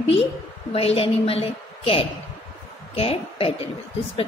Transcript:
भी wild animal है, cat, cat, pet animal. तो इस प्रकार।